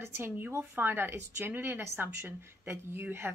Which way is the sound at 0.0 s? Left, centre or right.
Right.